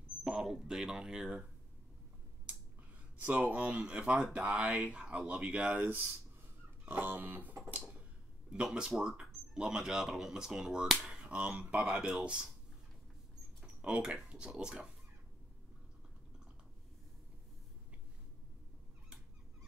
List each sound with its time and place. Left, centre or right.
0.2 s speech: centre
3.2 s speech: right
5.8 s speech: right
6.9 s music: right
8.7 s speech: centre
13.7 s speech: centre